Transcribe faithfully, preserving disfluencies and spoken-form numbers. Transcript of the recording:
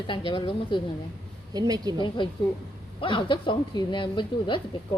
ตั้งใจว่าลงมาซื้อเนื้อเลย เห็นไม่กิน เห็นคอยจุว่าเอาจักสองขีดเนี่ยบ่จุแล้วจะไปก